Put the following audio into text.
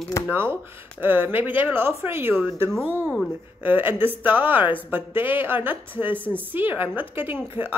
You know, maybe they will offer you the moon and the stars, but they are not sincere. I'm not getting